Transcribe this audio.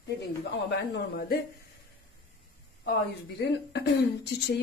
Dediğim gibi ama ben normalde A101'in çiçeği.